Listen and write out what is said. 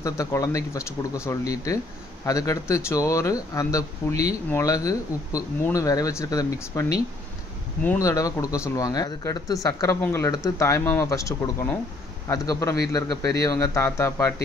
குழந்தைக்கு ஃபஸ்ட்டு கொடுக்க சொல்லிட்டு, அதுக்கடுத்து சோறு, அந்த புளி, மிளகு, உப்பு 3 விரை வச்சிருக்கிறத மிக்ஸ் பண்ணி 3 தடவை கொடுக்க சொல்லுவாங்க. அதுக்கடுத்து சக்கரை பொங்கல் எடுத்து தாய்மாமா ஃபஸ்ட்டு கொடுக்கணும். அதுக்கப்புறம் வீட்டில் இருக்க பெரியவங்க, தாத்தா, பாட்டி.